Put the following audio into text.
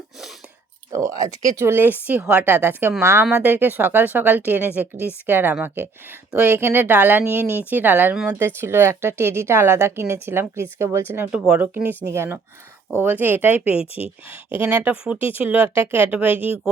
তো আজকে চলে এসেছি হঠাৎ। আজকে মা আমাদেরকে সকাল সকাল টেনেছে, ক্রিসকে আর আমাকে। তো এখানে ডালা নিয়ে নিয়েছি, ডালার মধ্যে ছিল একটা টেডিটা আলাদা কিনেছিলাম। ক্রিসকে বলছিলাম একটু বড় কিনিস নি কেন, ও বলছে এটাই পেয়েছি। এখানে একটা ফুটি ছিল, একটা ক্যাডবেরি।